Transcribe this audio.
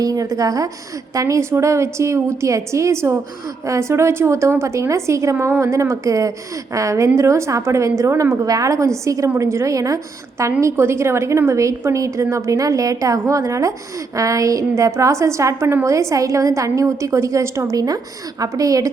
அப்படிங்கிறதுக்காக தண்ணியை சுட வச்சு ஊற்றியாச்சு. ஸோ சுட வச்சு ஊற்றவும் பார்த்திங்கன்னா சீக்கிரமாகவும் வந்து நமக்கு வெந்துடும், சாப்பாடு வெந்துடும். நமக்கு வேலை கொஞ்சம் சீக்கிரம் முடிஞ்சிடும். ஏன்னா தண்ணி கொதிக்கிற வரைக்கும் நம்ம வெயிட் பண்ணிகிட்டு இருந்தோம் அப்படின்னா லேட் ஆகும். அதனால் இந்த ப்ராசஸ் ஸ்டார்ட் பண்ணும் போதே சைடில் வந்து தண்ணி ஊற்றி கொதிக்க வச்சிட்டோம் அப்படின்னா அப்படியே எடுத்து.